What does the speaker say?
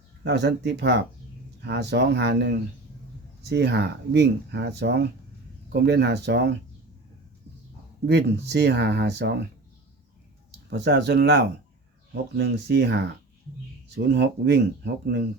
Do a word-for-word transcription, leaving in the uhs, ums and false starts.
ลาวสันติภาพ ห้าสอง ห้าหนึ่ง สี่ห้าวิ่งห้าสอง กรมเรียนห้าสอง วินสี่ห้าห้าสอง ประชาชนลาว หกหนึ่งสี่ห้า ศูนย์หกวิ่งหกหนึ่ง